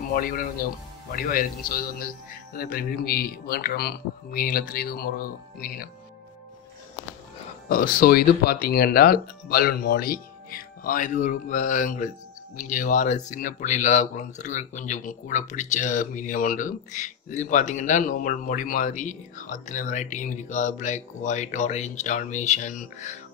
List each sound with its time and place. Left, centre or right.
0.1 s speech: left
7.7 s speech: left